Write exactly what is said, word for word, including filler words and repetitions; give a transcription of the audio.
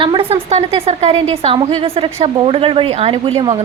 നമ്മുടെ സംസ്ഥാനത്തെ സർക്കാരിന്റെ സാമൂഹിക സുരക്ഷാ ബോർഡുകൾ വഴി ആനുകൂല്യം വാങ്ങുന്ന.